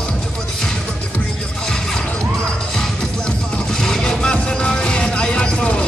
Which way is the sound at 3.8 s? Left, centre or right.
Centre.